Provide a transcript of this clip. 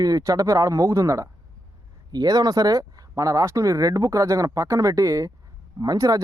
చెడ్డ పేరు ఆడ మోగుతుందాడ. ఏదైనా సరే మన రాష్ట్రంలో మీరు రెడ్ బుక్ రాజ్యాంగాన్ని పక్కన పెట్టి మంచి రాజ్యాంగం.